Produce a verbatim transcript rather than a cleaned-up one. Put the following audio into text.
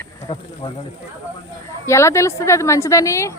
ఎలా తెలుస్తుంది అది మంచిదని?